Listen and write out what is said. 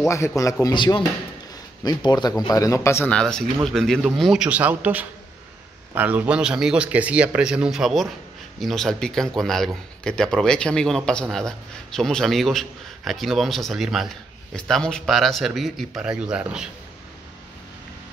Guaje con la comisión. No importa, compadre, no pasa nada. Seguimos vendiendo muchos autos para los buenos amigos que sí aprecian un favor y nos salpican con algo. Que te aproveche, amigo, no pasa nada. Somos amigos, aquí no vamos a salir mal. Estamos para servir y para ayudarnos.